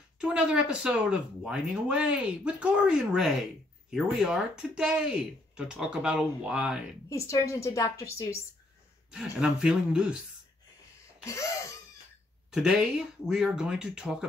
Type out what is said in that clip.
To another episode of Wining Away with Corey and Ray. Here we are today to talk about a wine. He's turned into Dr. Seuss. And I'm feeling loose. Today, we are going to talk